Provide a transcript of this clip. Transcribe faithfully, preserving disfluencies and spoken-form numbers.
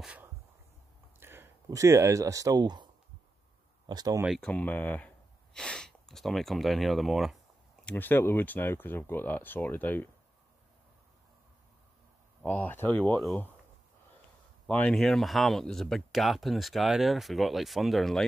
We'll see it is. I still, I still might come. Uh, I still might come down here tomorrow. I'm gonna stay up the woods now because I've got that sorted out. Oh, I tell you what though, lying here in my hammock, there's a big gap in the sky there. If we got like thunder and lightning.